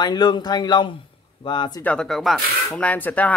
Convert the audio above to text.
Anh Lương Thanh Long và xin chào tất cả các bạn. Hôm nay em sẽ test.